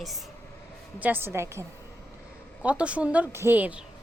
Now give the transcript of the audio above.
Just দেখেন কত সুন্দর ঘের।